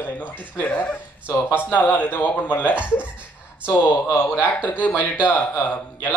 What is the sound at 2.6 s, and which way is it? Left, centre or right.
Speech, centre.